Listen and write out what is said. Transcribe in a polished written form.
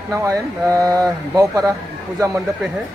Now I am Baupara Puja Mandap पे है।